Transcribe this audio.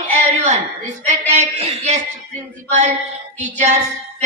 Everyone, respected guest, principal, teachers,